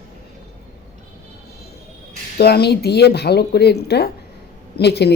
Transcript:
তো আমি দিয়ে ভালো করে এটা মেখে নিই।